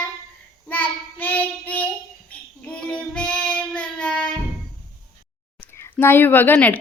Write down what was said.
ನಾವಿವಾಗ.